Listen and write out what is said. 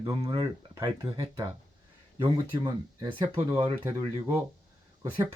논문을 발표했다. 연구팀은 세포 노화를 되돌리고 그 세포